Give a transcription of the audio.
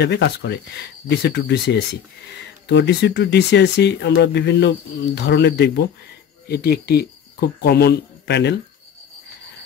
হিসাবে কাজ করে DC two DC AC. তো DC two DC AC আমরা বিভিন্ন ধরনের দেখব। এটি একটি খুব কমন প্যানেল।